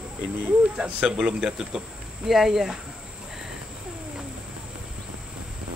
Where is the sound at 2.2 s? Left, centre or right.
Centre.